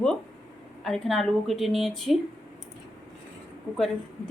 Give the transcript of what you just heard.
আর এখানে আলুও কেটে নিয়েছি কুকারে।